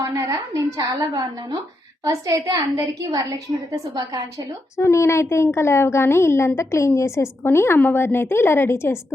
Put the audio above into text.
బాగున్నారా? నేను చాలా బాగున్నాను. ఫస్ట్ అయితే అందరికీ వరలక్ష్మి వ్రత శుభాకాంక్షలు. సో నేనైతే ఇంకా లేవగానే ఇల్లంతా క్లీన్ చేసేసుకొని అమ్మవారిని అయితే ఇలా రెడీ చేసుకున్నాను.